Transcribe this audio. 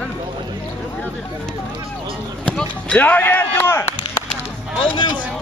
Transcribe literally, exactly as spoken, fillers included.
Ja, Gert, jongen! Al Niels!